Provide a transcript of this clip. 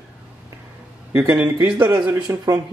You can increase the resolution from